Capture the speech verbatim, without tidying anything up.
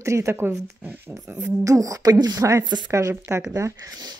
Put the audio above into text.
Такой в, в дух поднимается, скажем так, да.